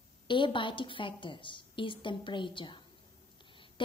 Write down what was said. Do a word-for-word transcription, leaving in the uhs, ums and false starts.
Abiotic factors is temperature.